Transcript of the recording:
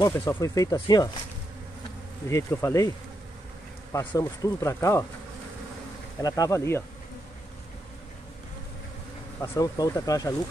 Bom, pessoal, foi feito assim, ó. Do jeito que eu falei. Passamos tudo pra cá, ó. Ela tava ali, ó. Passamos pra outra caixa ali.